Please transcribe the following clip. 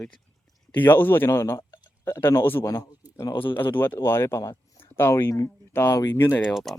ဒီရွာအုပ်စုကကျွန်တော်တို့နော်တနော်အုပ်စုပေါ့နော်ကျွန်တော်အုပ်စုအဲ့ဆိုသူကဟိုဟာလေးပါမှာတာဝရီမြို့နယ်တွေပါ။